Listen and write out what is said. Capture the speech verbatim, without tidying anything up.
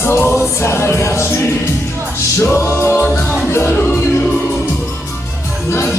Сонця гарячий, що нам дарують.